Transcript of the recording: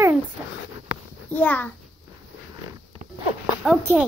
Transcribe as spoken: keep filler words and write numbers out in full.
And stuff. Yeah. Okay.